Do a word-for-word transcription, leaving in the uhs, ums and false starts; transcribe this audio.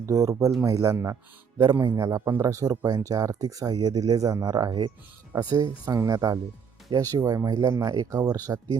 दुर्बल महिलांना दर महिन्याला पंधराशे रुपयांचे आर्थिक सहाय्य दिले जाणार आहे, असे सांगण्यात आले. याशिवाय महिलांना एका वर्षात तीन.